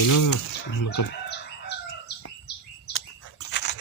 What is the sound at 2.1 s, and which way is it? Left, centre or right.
Bird, centre.